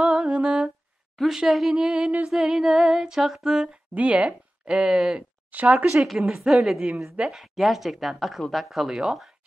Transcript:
Gül şehrinin üzerine çaktı diye şarkı şeklinde söylediğimizde gerçekten akılda kalıyor.